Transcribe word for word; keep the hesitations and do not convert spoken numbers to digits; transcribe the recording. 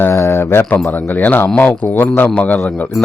வேப்ப மரங்கள். ஏன்னா அம்மாவுக்கு உகந்த மரங்கள். இந்த.